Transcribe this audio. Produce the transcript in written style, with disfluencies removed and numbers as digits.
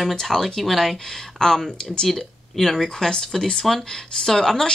Metallicy when I did, you know, request for this one. So I'm not